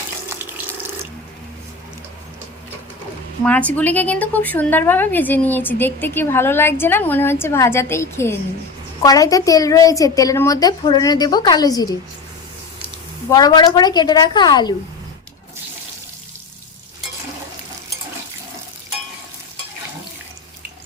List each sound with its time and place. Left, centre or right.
3.4 s a woman's voice: centre
13.3 s a woman's voice: centre